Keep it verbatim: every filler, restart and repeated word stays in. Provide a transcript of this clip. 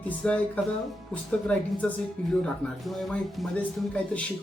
तिसरा एखादा पुस्तक रायटिंगचाच एक व्हिडिओ टाकणार किंवा मग एक मध्येच तुम्ही काहीतरी शिक.